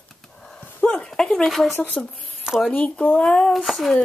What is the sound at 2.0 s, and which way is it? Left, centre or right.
Speech, centre.